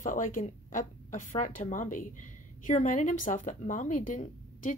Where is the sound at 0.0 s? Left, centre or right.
Left.